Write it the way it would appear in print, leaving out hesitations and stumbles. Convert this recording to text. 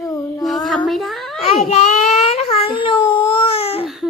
ยายทำไม่ได้ ไอแดนของหนู